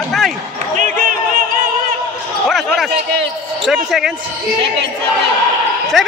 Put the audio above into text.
Atay! Oras, oras. 7 seconds. 7, 7. 7.